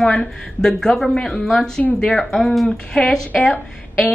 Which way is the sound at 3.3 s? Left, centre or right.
Left.